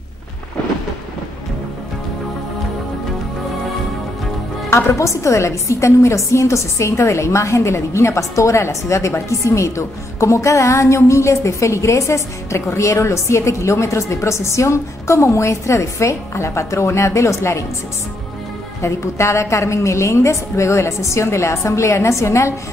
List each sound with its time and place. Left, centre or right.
4.6 s a woman's voice: left
18.8 s a woman's voice: left